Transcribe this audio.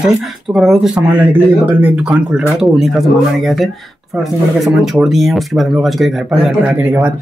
तो करा कुछ सामान लाने के लिए बगल में एक दुकान खुल रहा है, तो उन्हीं का सामान लाने गए थे। तो फटाफट से हम लोग का सामान छोड़ दिए हैं। उसके बाद हम लोग आ चुके थे घर पर। घर पर आने के बाद।